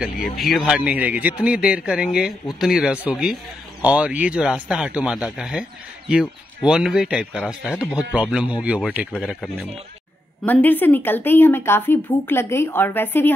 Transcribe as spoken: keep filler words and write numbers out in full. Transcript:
चलिए, भीड़ भाड़ नहीं रहेगी, जितनी देर करेंगे उतनी रस होगी। और ये जो रास्ता हाटू माता का है ये one way type का रास्ता है, तो बहुत प्रॉब्लम होगी ओवरटेक वगैरह करने में। मंदिर से निकलते ही हमें काफी भूख लग गई और वैसे भी।